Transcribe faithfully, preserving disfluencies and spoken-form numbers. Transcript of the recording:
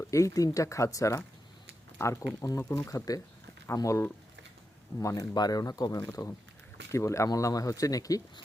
এই তিনটা খাত ছাড়া আর কোন অন্য কোনো খাতে আমল মানে বাড়েও না, কমেও না। তখন কি বলে আমল নামায় হচ্ছে নাকি।